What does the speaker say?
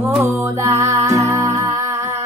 Moda.